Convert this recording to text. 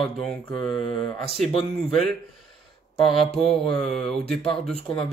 Donc, assez bonne nouvelle par rapport au départ de ce qu'on avait.